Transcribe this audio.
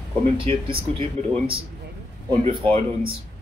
Kommentiert, diskutiert mit uns und wir freuen uns.